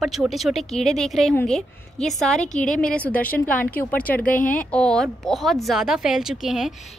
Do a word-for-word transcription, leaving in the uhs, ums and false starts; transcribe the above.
पर छोटे छोटे कीड़े देख रहे होंगे, ये सारे कीड़े मेरे सुदर्शन प्लांट के ऊपर चढ़ गए हैं और बहुत ज़्यादा फैल चुके हैं।